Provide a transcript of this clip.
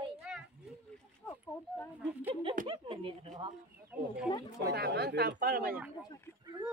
37មិញ។